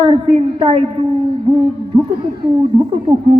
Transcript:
চিন্তায় দু বুক ধুকুপুকু ধুকুপুকু।